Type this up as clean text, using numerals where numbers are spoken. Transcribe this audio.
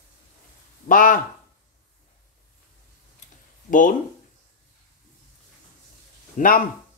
3, 4, 5.